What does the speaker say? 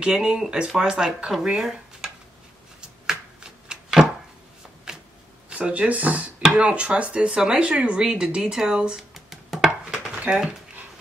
Beginning as far as like career. So just, you don't trust it. So make sure you read the details. Okay.